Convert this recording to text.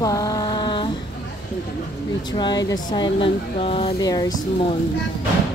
We try the silent pho. They are small.